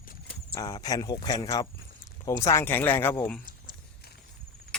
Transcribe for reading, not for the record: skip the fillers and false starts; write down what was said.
แผ่น 6 แผ่นครับ โครงสร้างแข็งแรงครับผม